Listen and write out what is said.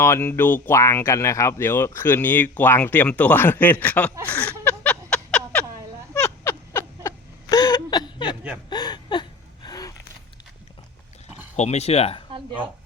อนดูกวางกันนะครับ เดี๋ยวคืนนี้กวางเตรียมตัวเลยนะครับ เยี่ยมเยี่ยม ผมไม่เชื่อ อันเดียว